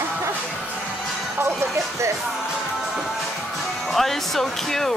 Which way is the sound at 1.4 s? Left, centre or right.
Right.